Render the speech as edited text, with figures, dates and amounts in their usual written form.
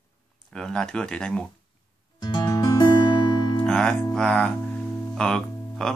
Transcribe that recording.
La thứ ở thế tay 1. Đấy, và ở hợp âm.